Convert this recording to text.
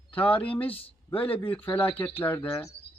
Tarihimiz böyle büyük felaketlerde